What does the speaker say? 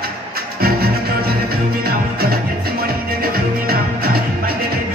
Them girls just dey feel me now. 'Cause I get the money, then they feel me now. Man, they